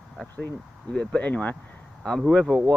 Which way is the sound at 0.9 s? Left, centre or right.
Centre.